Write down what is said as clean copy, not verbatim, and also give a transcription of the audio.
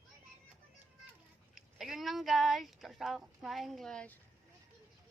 Ayun lang guys. Tapos ako kumain guys.